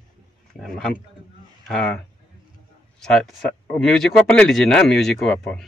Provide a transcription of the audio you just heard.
हम हाँ, म्यूजिक पर ले लीजिए ना, म्यूजिक पर।